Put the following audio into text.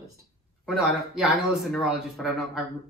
Well, no, I don't. Yeah, I know it's a neurologist, but I don't.